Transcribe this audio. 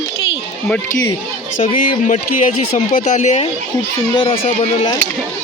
मटकी, सगळी मटकी याची संपत आली आहे. खूप सुंदर असा बनवला आहे.